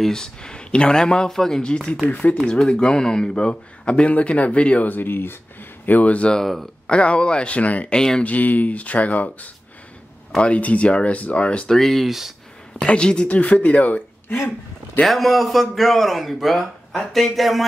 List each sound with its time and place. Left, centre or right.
0.0 s speech: centre
2.3 s speech: centre
6.3 s a man's voice: centre
6.9 s speech: centre
7.9 s speech: centre
8.2 s speech: left
11.7 s a sound: centre
12.8 s speech: centre
15.0 s a man's voice: centre